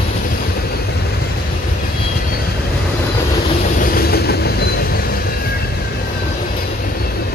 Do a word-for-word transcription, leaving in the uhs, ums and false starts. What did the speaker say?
(no speech)